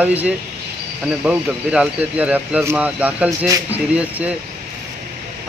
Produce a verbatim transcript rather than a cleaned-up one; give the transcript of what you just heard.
આવી છે અને બહુ ગંભીર હાલતે ત્યાં રેફલરમાં દાખલ છે, સિરિયસ છે.